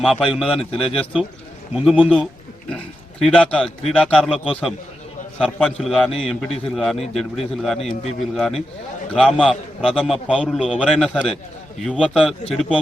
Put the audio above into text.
మాపై ఉన్నదని తెలియజేస్తూ ముందు ముందు క్రీడాకారుల కోసం సర్పంచులు కానీ, ఎంపీటీసీలు కానీ, జడ్పీటీసీలు కానీ, ఎంపీపీలు కానీ, గ్రామ ప్రథమ పౌరులు ఎవరైనా సరే యువత.